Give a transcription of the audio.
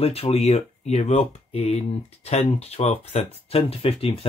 Literally, you're up in 10 to 12%, 10 to 15%